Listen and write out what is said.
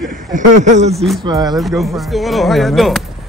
Let's see, fine. Let's go find. What's going on? How y'all doing?